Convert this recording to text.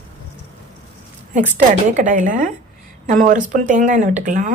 Next அதே கடாயில் நம்ம ஒரு ஸ்பூன் தேங்காய் எண்ணெய் விட்டுக்கலாம்.